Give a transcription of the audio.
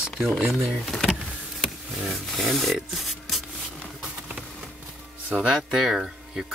Still in there. And Band-Aids. So that there, your